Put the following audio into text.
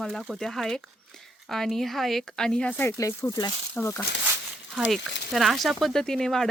मला दाखवते, हा एक आणि हा एक आणि ह्या साईडला एक फुटला आहे, हा बघा हा एक. तर अशा पद्धतीने वाढ.